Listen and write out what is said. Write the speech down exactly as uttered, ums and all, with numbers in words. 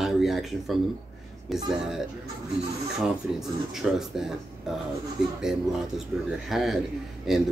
My reaction from them is that the confidence and the trust that uh, Big Ben Roethlisberger had in the